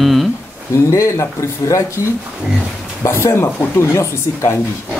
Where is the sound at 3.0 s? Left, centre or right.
Left.